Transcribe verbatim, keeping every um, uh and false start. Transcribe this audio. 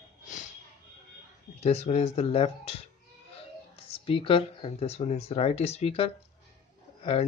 This one is the left speaker and this one is right speaker. And